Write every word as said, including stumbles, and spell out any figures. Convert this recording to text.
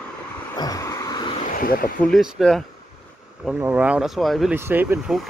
You got the police there running around. That's why I really safe in Phuket.